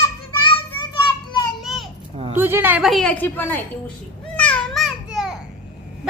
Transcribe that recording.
हा. तुझी नाही, भैयाची पण आहे ती उशी.